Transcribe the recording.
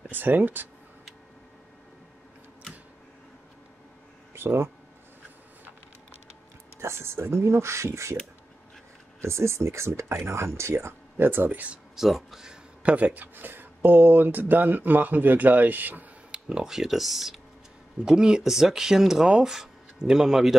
Es hängt. So. Das ist irgendwie noch schief hier. Das ist nichts mit einer Hand hier. Jetzt habe ich's. So, perfekt. Und dann machen wir gleich noch hier das Gummisöckchen drauf. Nehmen wir mal wieder.